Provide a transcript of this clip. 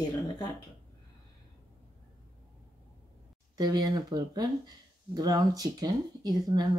செய்கிறேன்னு காட்டுறேன். தேவையான பொருட்கள் கிரவுண்ட் சிக்கன். இதுக்கு நான்